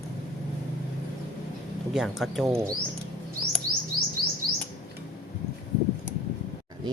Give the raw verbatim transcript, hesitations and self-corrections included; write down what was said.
ทุกอย่างก็จบ